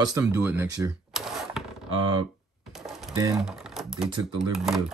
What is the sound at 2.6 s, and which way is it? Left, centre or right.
Typewriter, centre.